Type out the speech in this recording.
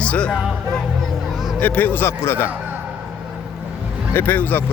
Epey uzak buradan. Epey uzak.